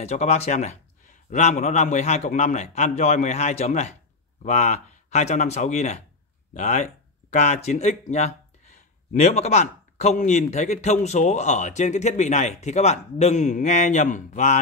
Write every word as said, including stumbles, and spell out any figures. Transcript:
Cho các bác xem này. RAM của nó RAM mười hai cộng năm này, Android mười hai chấm này và hai trăm năm mươi sáu gi ga bai này. Đấy, K chín X nhá. Nếu mà các bạn không nhìn thấy cái thông số ở trên cái thiết bị này thì các bạn đừng nghe nhầm và.